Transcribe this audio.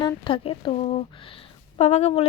থাকে। তো বাবাকে বলে।